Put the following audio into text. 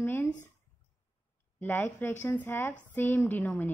Means like fractions have same denominator.